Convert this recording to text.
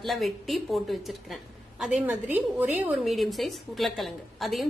நல்லா வெட்டி போட்டு வச்சிருக்கிறேன். அதே மாதிரி ஒரே ஒரு மீடியம் சைஸ் உருளைக்கிழங்கு அதையும்.